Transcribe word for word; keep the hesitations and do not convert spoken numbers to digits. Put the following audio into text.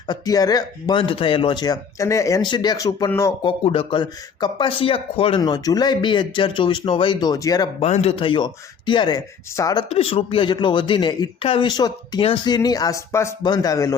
અત્યારે બંધ થયેલો છે. અને એનસીડેક્સ ઉપરનો કોકુડકલ કપાસિયા ખોળનો જુલાઈ બે હજાર ચોવીસનો વાયદો જ્યારે બંધ થયો ત્યારે સાડત્રીસ રૂપિયા જેટલો વધીને અઠ્ઠાવીસો ત્યાસીની આસપાસ બંધ આવેલો.